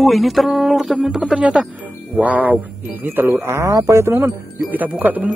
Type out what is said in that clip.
Ini telur teman-teman ternyata. Wow, ini telur apa ya teman-teman? Yuk kita buka teman-teman.